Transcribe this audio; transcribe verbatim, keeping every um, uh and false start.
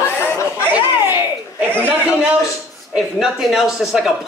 If, if nothing else, if nothing else, it's like a.